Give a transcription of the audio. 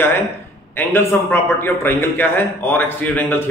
क्या है, angle sum property of triangle क्या है और एक्सटीरियर एंगल।